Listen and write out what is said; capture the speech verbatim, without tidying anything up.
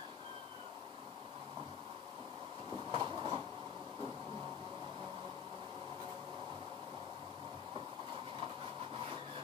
(no speech)